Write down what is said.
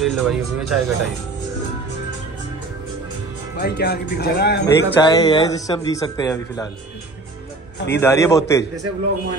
लो भाई, अपनी चाय का टाइम। भाई क्या दिखा रहा है? एक चाय है जिससे हम जी सकते हैं अभी फिलहाल। नींद आ रही है बहुत तेज। जैसे व्लॉग।